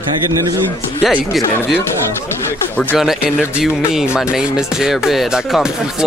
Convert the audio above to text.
Can I get an interview? Yeah, you can get an interview. We're gonna interview me. My name is Jared. I come from Florida.